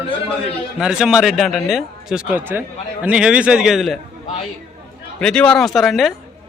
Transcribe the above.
నరసింహారెడ్డి అంటండి. చూసుకోవచ్చు, అన్ని హెవీ సైజ్ గేదెలే. ప్రతి వారం వస్తారండి?